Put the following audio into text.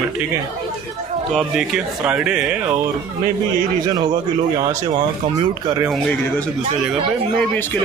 ठीक है। तो आप देखिए फ्राइडे है और मे भी यही रीज़न होगा कि लोग यहाँ से वहाँ कम्यूट कर रहे होंगे एक जगह से दूसरे जगह पे, मे भी इसके लिए।